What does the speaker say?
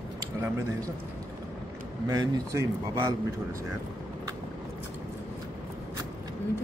राम्रै देखेछ। मेयोनिज चाहिँ बबाल मिठो रहेछ यार।